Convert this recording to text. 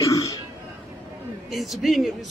Is being.